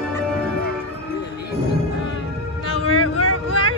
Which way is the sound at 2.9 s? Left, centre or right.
Left.